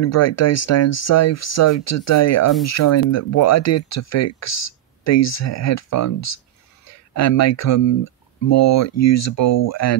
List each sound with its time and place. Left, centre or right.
0.0 s speech: left